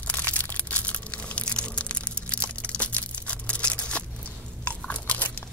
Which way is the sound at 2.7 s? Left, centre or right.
Left.